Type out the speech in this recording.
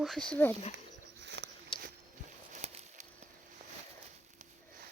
Щось видно.